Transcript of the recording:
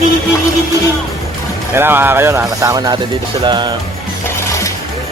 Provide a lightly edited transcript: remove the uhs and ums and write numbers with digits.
Kaya na mga kayo, nakakasama natin dito sila.